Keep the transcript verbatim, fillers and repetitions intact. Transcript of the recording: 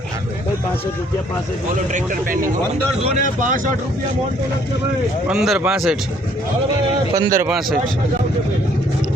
ભાઈ, પાસઠ રૂપિયા, પાસઠ. પંદરસો ને પાસઠ રૂપિયા મોન્ટો લખજે ભાઈ. પંદર પાસઠ, પંદર પાસઠ.